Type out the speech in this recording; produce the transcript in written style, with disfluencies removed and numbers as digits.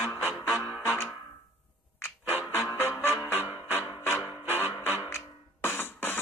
(no speech)